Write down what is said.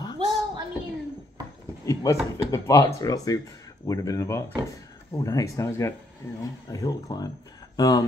Well, I mean... He must have been in the box or else he wouldn't have been in the box. Oh, nice. Now he's got, you know, a hill to climb.